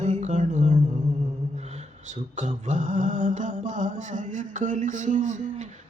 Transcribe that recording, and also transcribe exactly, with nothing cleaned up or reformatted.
ಕಣೋ. ಸುಖವಾದ ಭಾಷೆಯ ಕಲಿಸು.